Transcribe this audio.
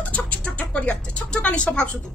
ছক ছক ছক ছক করে যাচ্ছে, ছকছকানি স্বভাব শুধু।